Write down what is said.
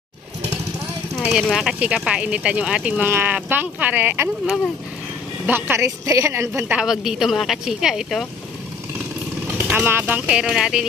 Ayan mga kachika, painitan yung ating mga bangkare. Ano ba? Bangkarista yan. Ano bang tawag dito mga kachika ito? Ang mga bangkero natin.